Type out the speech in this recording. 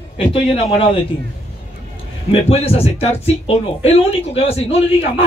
Estoy enamorado de ti. ¿Me puedes aceptar sí o no? Es lo único que va a decir. No le diga más.